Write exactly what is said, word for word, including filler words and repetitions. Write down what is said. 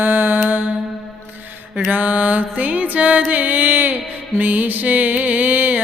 রক্তে যাদের মিশে।